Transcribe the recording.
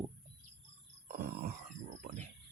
Aduh, apa nih?